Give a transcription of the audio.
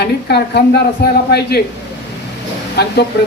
स्थानिक कारखानदार असायला पाहिजे आणि तो.